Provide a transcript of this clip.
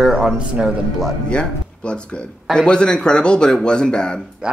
On Snow than Blood. Yeah, Blood's good. It wasn't incredible, but it wasn't bad.